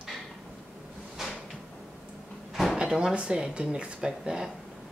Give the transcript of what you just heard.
I don't want to say I didn't expect that.